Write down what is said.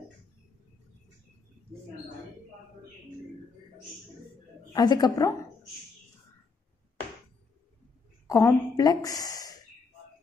அதுக்கப்புறம் காம்ப்ளெக்ஸ்.